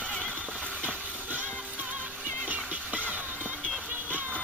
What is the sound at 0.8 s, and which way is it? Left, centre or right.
Music, right.